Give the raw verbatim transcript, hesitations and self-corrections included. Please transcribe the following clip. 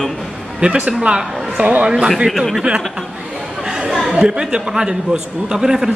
B P seneng lah, so ini lagu itu. B P dia pernah jadi bosku, tapi referensi.